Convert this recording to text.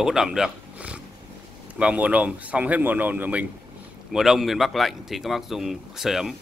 Hút ẩm được. Vào mùa nồm, xong hết mùa nồm rồi mình mùa đông miền Bắc lạnh thì các bác dùng sưởi ấm.